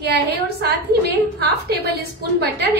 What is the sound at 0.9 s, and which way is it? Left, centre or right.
Speech, right.